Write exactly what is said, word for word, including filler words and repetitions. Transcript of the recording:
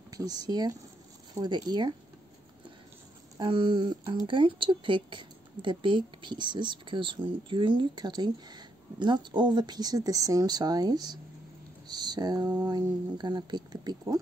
Piece here for the ear. Um, I'm going to pick the big pieces because when during your cutting, not all the pieces the same size, so I'm gonna pick the big one.